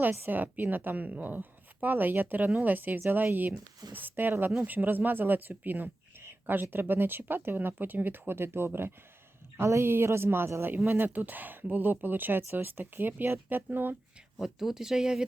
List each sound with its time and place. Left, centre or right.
0.1 s speech: right
0.3 s speech: right
14.3 s speech: centre